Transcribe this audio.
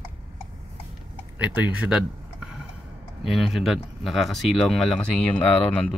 Ito yung syudad. Yan yung syudad. Nakakasilaw nga lang kasi yung araw nandun.